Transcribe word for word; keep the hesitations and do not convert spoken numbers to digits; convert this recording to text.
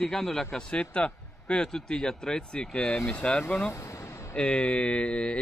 Indicando la cassetta, qui ho tutti gli attrezzi che mi servono e.